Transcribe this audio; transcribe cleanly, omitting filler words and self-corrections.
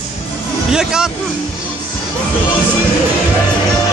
Biergarten.